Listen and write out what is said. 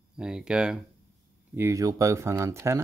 There you go. Usual Baofeng antenna.